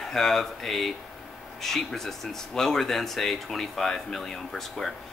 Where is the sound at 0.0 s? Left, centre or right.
Centre.